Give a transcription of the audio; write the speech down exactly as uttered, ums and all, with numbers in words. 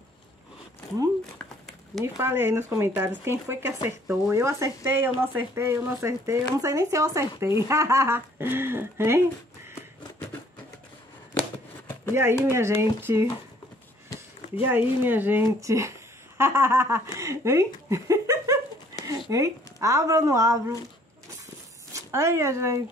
Hum? Me fale aí nos comentários quem foi que acertou. Eu acertei, eu não acertei, eu não acertei. Eu não sei nem se eu acertei. Hein? E aí, minha gente? E aí, minha gente? Hein? Hein? Abro ou não abro? Ai, minha gente.